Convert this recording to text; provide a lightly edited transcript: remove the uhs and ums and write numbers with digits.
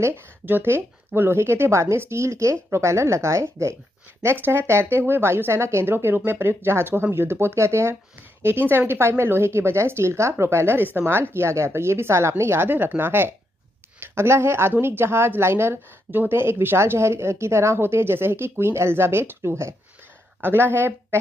जो थे वो लोहे के थे, बाद में स्टील के प्रोपेलर लगाए गए। नेक्स्ट है, तैरते हुए वायुसेना केंद्रों के रूप में प्रयुक्त जहाज को हम युद्धपोत कहते हैं। 1875 में लोहे की बजाय स्टील का प्रोपेलर इस्तेमाल किया गया, तो ये भी साल आपने याद रखना है। अगला है, आधुनिक जहाज लाइनर जो होते हैं एक विशाल शहर की तरह होते हैं, जैसे है कि queen Elizabeth II है। अगला है,